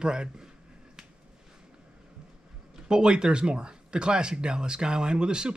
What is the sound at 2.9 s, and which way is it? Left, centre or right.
Speech, centre.